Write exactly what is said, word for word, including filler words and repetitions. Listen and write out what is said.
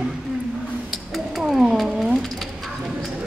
Aww.